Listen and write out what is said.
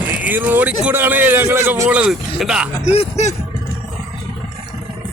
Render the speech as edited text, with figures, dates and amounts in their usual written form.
ഈ റോഡിൽ കൂടാണ് ഞങ്ങളൊക്കെ പോണത് കേട്ടാ.